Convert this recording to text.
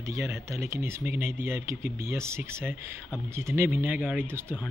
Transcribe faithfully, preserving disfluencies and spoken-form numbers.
दिया रहता है, लेकिन इसमें नहीं दिया है क्योंकि B S six है। अब जितने भी नए गाड़ी दोस्तों।